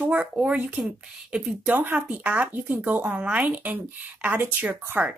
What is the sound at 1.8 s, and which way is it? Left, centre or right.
Speech, right.